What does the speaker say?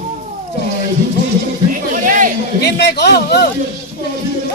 จ่ายที่ช่อง กินไปก่อนเออ